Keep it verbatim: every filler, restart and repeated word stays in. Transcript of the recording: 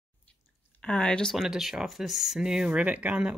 I just wanted to show off this new rivet gun that